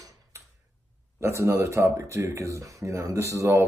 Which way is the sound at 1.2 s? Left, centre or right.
Right.